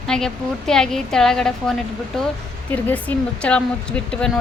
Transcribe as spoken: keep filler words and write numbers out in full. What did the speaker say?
ಹಾಗೆ ಪೂರ್ತಿಯಾಗಿ ತೆಳಗಡೆ ಫೋನ್ ಇಟ್ಬಿಟ್ಟು ತಿರುಗಿಸಿ ಮುಚ್ಚಳ ಮುಚ್ಚಿಬಿಟ್ವಿ.